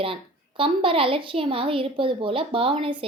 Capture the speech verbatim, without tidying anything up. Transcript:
கம்பர் அலட்சியமாக இருப்பது போல பாவனை.